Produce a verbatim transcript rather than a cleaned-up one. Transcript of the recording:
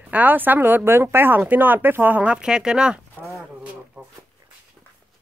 เอาสำรวจเบิ่งไปห้องที่นอนไปพอห้องรับแขกกันเนาะ